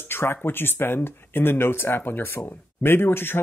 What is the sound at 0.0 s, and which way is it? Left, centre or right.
Speech, left.